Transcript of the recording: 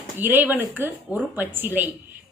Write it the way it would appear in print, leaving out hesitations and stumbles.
இறைவனுக்கு ஒரு பச்சிலை.